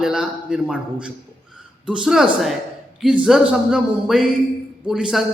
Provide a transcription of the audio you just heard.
आपल्याला निर्माण होऊ शकतो. दुसरं असं आहे की जर समजा मुंबई पोलिसां